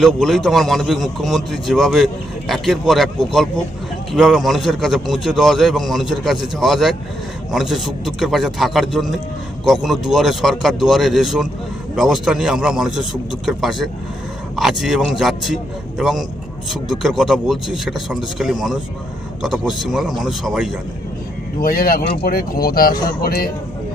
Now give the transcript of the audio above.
বলেই তো আমার মানবিক মুখ্যমন্ত্রী যেভাবে একের পর এক প্রকল্প কীভাবে মানুষের কাছে পৌঁছে দেওয়া যায় এবং মানুষের কাছে যাওয়া যায়, মানুষের সুখ দুঃখের পাশে থাকার জন্যে কখনো দুয়ারে সরকার, দুয়ারে রেশন ব্যবস্থা নিয়ে আমরা মানুষের সুখ দুঃখের পাশে আছি এবং যাচ্ছি এবং সুখ দুঃখের কথা বলছি, সেটা সন্দেশখালী মানুষ তথা পশ্চিমবাংলার মানুষ সবাই জানে। 2011 পরে ক্ষমতা আসার পরে।